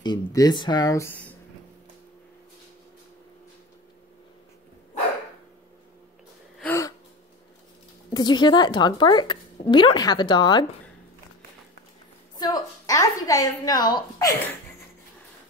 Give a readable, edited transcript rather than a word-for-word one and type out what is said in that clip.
In this house. Did you hear that dog bark? We don't have a dog. So, as you guys know,